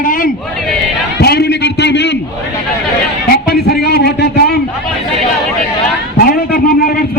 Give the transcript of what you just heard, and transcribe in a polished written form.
పౌరుని కర్తవ్యం. తప్పనిసరిగా ఓటేద్దాం. పౌర ధర్మం నెరవేర్చుదాం.